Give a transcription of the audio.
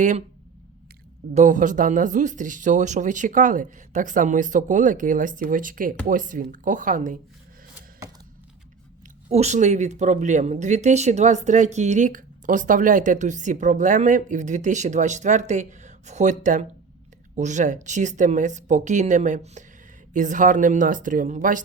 Довгождана зустріч, того, що ви чекали. Так само і соколики, і ластівочки. Ось він, коханий. Ушли від проблем. 2023 рік, оставляйте тут всі проблеми, і в 2024 входьте уже чистими, спокійними і з гарним настроєм. Бачите?